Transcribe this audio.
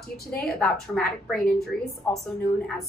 To you today about traumatic brain injuries, also known as